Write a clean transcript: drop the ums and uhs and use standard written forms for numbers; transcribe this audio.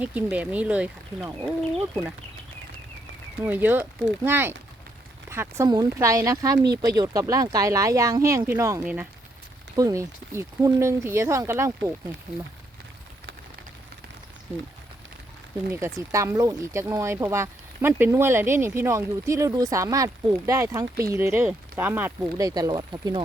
ให้กินแบบนี้เลยค่ะพี่น้อง โอ้ย พุ้นนะ หน่วยเยอะ ปลูกง่าย ผักสมุนไพรนะคะ มีประโยชน์กับร่างกายหลายอย่างแฮงพี่น้องนี่นะ ปึ้งนี่ อีกหุ่นหนึ่งที่ยายทองกำลังปลูกนี่ เห็นบ่ นี่ จุ่มนี่ก็สิต่ำลงอีกจักหน่อย เพราะว่ามันเป็นหน่วยแล้วเด้นี่พี่น้อง อยู่ที่ฤดูสามารถปลูกได้ทั้งปีเลยเด้อ สามารถปลูกได้ตลอดค่ะพี่น้อง